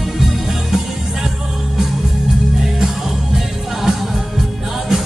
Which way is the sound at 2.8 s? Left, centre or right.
Centre.